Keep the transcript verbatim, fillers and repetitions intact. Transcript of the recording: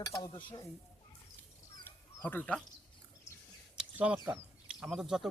পাদদেশে এই হোটেলটা চমৎকার। আমাদের যত।